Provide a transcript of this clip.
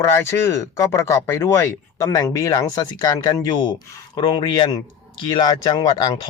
รายชื่อก็ประกอบไปด้วยตำแหน่งบีหลังสสิการกันอยู่ โรงเรียนกีฬาจังหวัดอ่างท